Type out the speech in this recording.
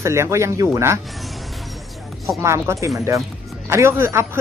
สัตว์เลี้ยงก็ยังอยู่นะ พกมามันก็ติดเหมือนเดิม อันนี้ก็คืออัพ